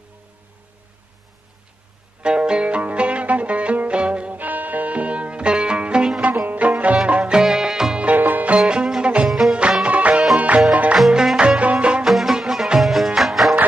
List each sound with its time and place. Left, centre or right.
2.2 s music: right
4.3 s music: right
6.4 s music: right
6.7 s music: right
7.3 s music: centre
8.2 s music: right
8.5 s music: right
11.3 s music: right
12.0 s music: centre